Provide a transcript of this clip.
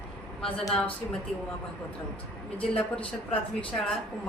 माझं नाव श्रीमती उमा भागवत राऊत. मी जिल्हा परिषद प्राथमिक शाळा कुंभार.